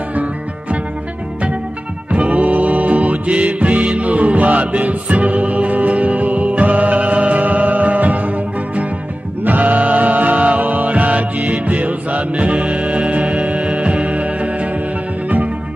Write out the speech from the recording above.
O divino abençoa. Na hora de Deus, amém.